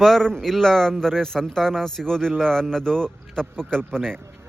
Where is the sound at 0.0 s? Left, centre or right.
Centre.